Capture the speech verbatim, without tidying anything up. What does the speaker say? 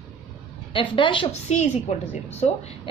F dash of c is equal to zero. So